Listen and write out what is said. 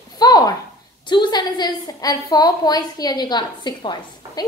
Four. Two sentences and 4 points. Here you got 6 points. Thank.